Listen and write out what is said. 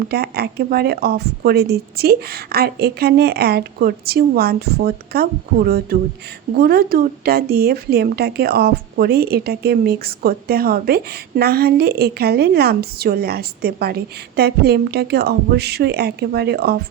একেবারে অফ করে দিচ্ছি। আর এখানে অ্যাড করছি 1/4 কাপ গুঁড়ো দুধ। গুঁড়ো দুধটা দিয়ে ফ্লেমটাকে অফ করে এটাকে মিক্স করতে হবে, নাহলে এখানে লাম্পস চলে আসতে পারে। তাই ফ্লেমটাকে অবশ্যই একেবারে অফ।